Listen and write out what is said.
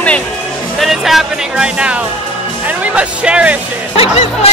That is happening right now, and we must cherish it.